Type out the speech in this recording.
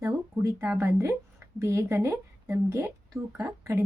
ನಾವು ಕುಡಿತಾ ಬಂದರೆ ಬೇಗನೆ ನಮಗೆ ತೂಕ ಕಡಿಮೆ.